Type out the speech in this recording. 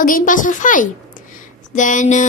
Again pass of high. Then.